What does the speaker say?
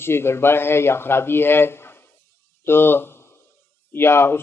गड़बड़ है या ख़राबी है तो या।